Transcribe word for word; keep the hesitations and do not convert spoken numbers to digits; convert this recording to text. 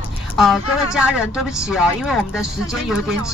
呃，各位家人，对不起哦，因为我们的时间有点。